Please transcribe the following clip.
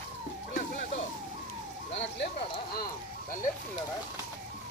పిల్ల పిల్ల దాన్ని అట్లా లేపురాడా? దాన్ని లేపుతున్నాడా?